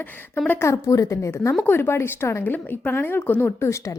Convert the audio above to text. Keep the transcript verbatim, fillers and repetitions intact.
നമ്മുടെ കർപ്പൂരത്തിന്റേത്. നമുക്ക് ഒരുപാട് ഇഷ്ടമാണെങ്കിലും ഈ പ്രാണികൾക്കൊന്നും ഒട്ടും ഇഷ്ടമല്ല.